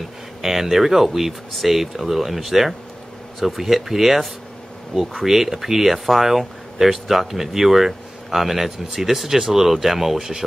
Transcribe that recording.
And there we go, we've saved a little image there. So if we hit PDF, we'll create a PDF file. There's the document viewer, and as you can see, this is just a little demo which to show.